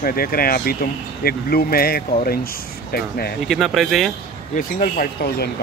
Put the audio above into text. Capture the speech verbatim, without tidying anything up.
में देख रहे हैं अभी तुम, एक ब्लू में है, एक ऑरेंज टाइप में है। ये कितना प्राइस है ये? ये single five thousand का।